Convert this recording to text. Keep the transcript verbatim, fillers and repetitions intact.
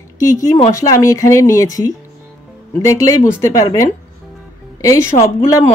কি কি মশলা আমি এখানে নিয়েছি দেখলেই বুঝতে পারবেন। এই সবগুলা।